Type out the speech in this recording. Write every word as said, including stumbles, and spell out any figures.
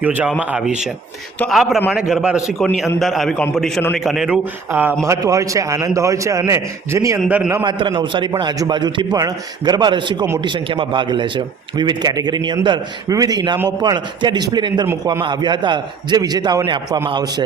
યોજવામાં આવી છે. તો આ પ્રમાણે ગરબા રસિકોની અંદર આવી કોમ્પિટિશનોનું એક અનેરું આ, મહત્વ હોય છે, આનંદ હોય છે અને જેની અંદર ન માત્ર નવસારી પણ આજુબાજુથી પણ ગરબા રસિકો મોટી સંખ્યામાં ભાગ લે છે. વિવિધ કેટેગરીની અંદર વિવિધ ઇનામો પણ ત્યાં ડિસ્પ્લેની અંદર મૂકવામાં આવ્યા હતા, જે વિજેતાઓને આપવામાં આવશે.